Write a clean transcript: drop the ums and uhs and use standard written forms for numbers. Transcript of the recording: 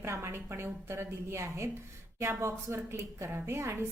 प्रामाणिकपणे उत्तरं दिली आहेत या बॉक्सवर क्लिक करावे आणि.